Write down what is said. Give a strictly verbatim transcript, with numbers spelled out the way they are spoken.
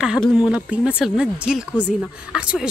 هاد المنظمات البنات ديال الكوزينة، عرفتوا.